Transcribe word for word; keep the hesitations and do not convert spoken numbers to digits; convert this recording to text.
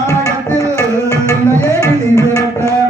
கானகத்தில் இணையே கிளி விரட்ட.